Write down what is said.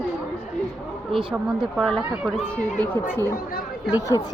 এই সম্বন্ধে পড়ালেখা করেছি, দেখেছি, লিখেছি।